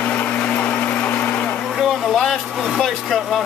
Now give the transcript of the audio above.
We're doing the last of the face cut right.